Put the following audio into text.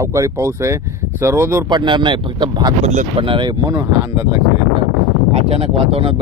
अवकाळी पाऊस आहे, सर्वदूर पडणार नाही, फक्त भाग बदलत पडणार आहे, म्हणून हा अंदाज लक्षात घ्यायचा. अचानक वातावरणात.